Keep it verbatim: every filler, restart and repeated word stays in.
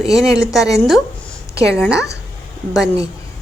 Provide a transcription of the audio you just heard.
ಏನು ಹೇಳುತ್ತಾರೆಂದು ಕೇಳೋಣ ಬನ್ನಿ.